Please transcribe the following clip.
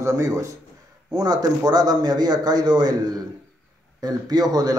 Amigos, una temporada me había caído el piojo de la